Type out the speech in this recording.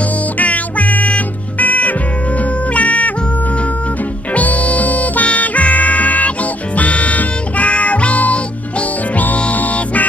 I want a hula hoop. We can hardly stand the wait. Please, Christmas.